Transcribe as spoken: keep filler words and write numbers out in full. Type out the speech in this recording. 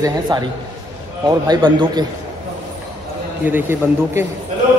हैं सारी। और भाई बंदूकें, ये देखिए बंदूकें।